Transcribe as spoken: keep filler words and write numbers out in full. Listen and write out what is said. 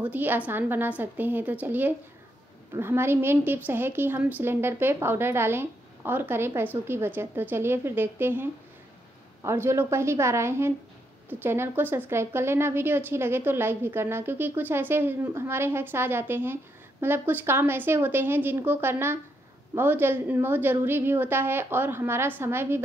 बहुत ही आसान बना सकते हैं। तो चलिए, हमारी मेन टिप्स है कि हम सिलेंडर पे पाउडर डालें और करें पैसों की बचत। तो चलिए फिर देखते हैं। और जो लोग पहली बार आए हैं तो चैनल को सब्सक्राइब कर लेना, वीडियो अच्छी लगे तो लाइक भी करना, क्योंकि कुछ ऐसे हमारे हैक्स आ जाते हैं, मतलब कुछ काम ऐसे होते हैं जिनको करना बहुत जल बहुत ज़रूरी भी होता है और हमारा समय भी।